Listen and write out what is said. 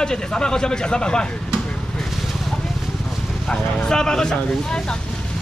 这300块，啥物食300块？300块。